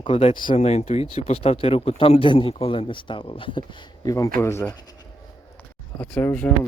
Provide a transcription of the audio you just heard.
Покладайтеся на інтуїцію, поставте руку там, де ніколи не ставили. І вам повезе. А це вже у